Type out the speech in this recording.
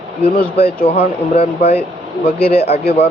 યુનુસભાઈ ચૌહાણ, ઇમરાનભાઈ વગેરે આગેવાનો.